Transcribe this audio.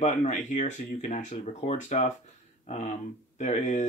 Button right here so you can actually record stuff. There is